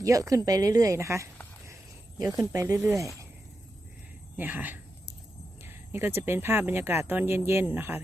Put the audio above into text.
เยอะขึ้นไปเรื่อยๆนะคะ เยอะขึ้นไปเรื่อยๆ เนี่ยค่ะ นี่ก็จะเป็นภาพบรรยากาศตอนเย็นๆนะคะ